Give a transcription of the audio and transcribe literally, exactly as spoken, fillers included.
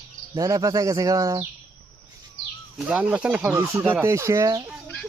না না, পেঁচা গেছে খাওয়া না। জান বাঁচানো ফরজ। লিচু খেতে এসে।